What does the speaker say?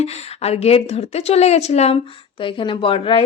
আর gate ধরতে চলে গেছিলাম। তো এখানে বররা।